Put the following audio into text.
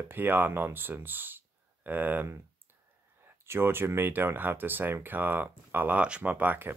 PR nonsense. George and me don't have the same car. I'll arch my back at